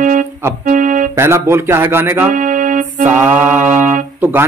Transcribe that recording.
अब पहला बोल क्या है गाने का? सा। तो गाने।